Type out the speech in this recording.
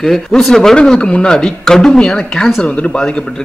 ஒரு சில வருடங்களுக்கு முன்னாடி கடுமையான கேன்சர் வந்துட்டு பாதிக்கப்பட்டிருக்கு.